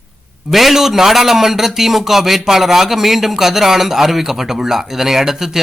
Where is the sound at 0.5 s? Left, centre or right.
Centre.